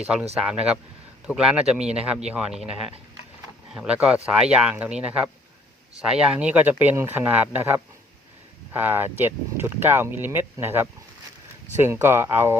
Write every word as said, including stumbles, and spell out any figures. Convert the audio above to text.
สองหนึ่งสาม นะครับ ทุกร้านน่าจะมีนะครับยี่ห้อนี้นะฮะ แล้วก็สายยางตรงนี้นะครับ สายยางนี้ก็จะเป็นขนาดนะครับ เจ็ดจุดเก้ามิลลิเมตรนะครับ ซึ่งก็เอา